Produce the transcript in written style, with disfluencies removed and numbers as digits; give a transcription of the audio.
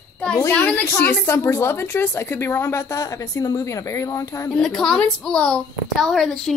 Guys, I believe she is Thumper's love interest. I could be wrong about that. I haven't seen the movie in a very long time. In the comments below, tell her that she